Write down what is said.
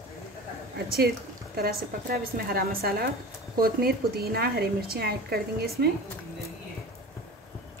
अच्छी तरह से पक रहा है। अब इसमें हरा मसाला, कोतमीर, पुदीना, हरी मिर्ची ऐड कर देंगे इसमें।